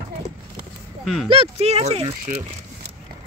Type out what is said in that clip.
Look, see, that's it. Partnership.